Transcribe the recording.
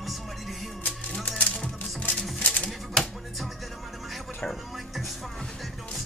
Terrible.